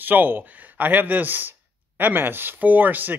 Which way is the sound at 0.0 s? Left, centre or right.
Right.